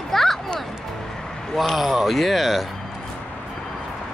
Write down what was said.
Got one. Wow, yeah.